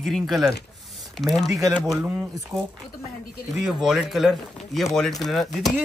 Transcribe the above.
Green colour, mehndi colour बोल लूँ इसको। वो तो मेहंदी के लिए दीदी ये वॉलेट कलर, ये वॉलेट कलर दीदी। ये।